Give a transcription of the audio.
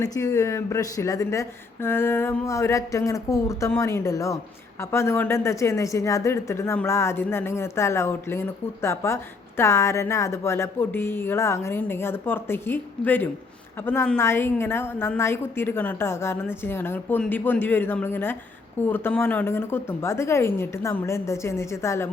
ബ്രഷിൽ അതിന്റെ ഒരറ്റം ഇങ്ങനെ കൂർത്ത മൊനയുണ്ടല്ലോ. അപ്പോൾ അതുകൊണ്ട് എന്താ ചെയ്യുന്നത് വെച്ച് കഴിഞ്ഞാൽ അതെടുത്തിട്ട് നമ്മൾ ആദ്യം തന്നെ ഇങ്ങനെ തലയോട്ടിൽ ഇങ്ങനെ കുത്തുക. അപ്പോൾ താരന അതുപോലെ പൊടികളോ അങ്ങനെ ഉണ്ടെങ്കിൽ അത് പുറത്തേക്ക് വരും. അപ്പോൾ നന്നായി ഇങ്ങനെ നന്നായി കുത്തിയെടുക്കണം കേട്ടോ. കാരണം എന്ന് വെച്ച് കഴിഞ്ഞാൽ അങ്ങനെ പൊന്തി പൊന്തി വരും നമ്മളിങ്ങനെ കൂർത്ത മോന കൊണ്ട് ഇങ്ങനെ കുത്തുമ്പോൾ. അത് കഴിഞ്ഞിട്ട് നമ്മൾ എന്താ ചെയ്യുന്നത് വെച്ചാൽ തല.